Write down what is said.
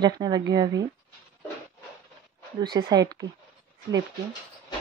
रखने लगी हूँ अभी दूसरे साइड की स्लीव की।